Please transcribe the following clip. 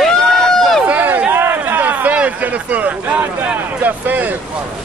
You got fans, Jennifer. You got fans.